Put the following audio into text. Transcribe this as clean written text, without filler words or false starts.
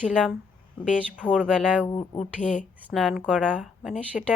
ছিলাম বেশ ভোরবেলায় উঠে স্নান করা, মানে সেটা।